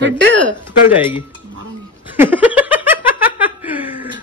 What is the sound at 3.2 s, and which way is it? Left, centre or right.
Laughter, centre.